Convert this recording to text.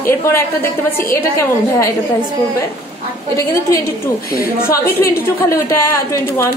এরপর একটা দেখতে পাচ্ছি, এটা কেমন ভাইয়া? এটা প্রাইস পড়বে? এটা কিন্তু 22, সবই 22, খালি ওটা 21।